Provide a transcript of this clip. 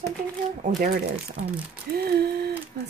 Something here? Oh, there it is. Let's